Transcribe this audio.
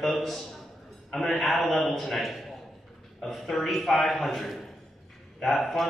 Folks, I'm going to add a level tonight of 3,500. That fund.